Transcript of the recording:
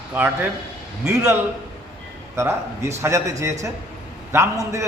আর্টের মিউরাল তারা দিয়ে সাজাতে চেয়েছে রাম মন্দিরের।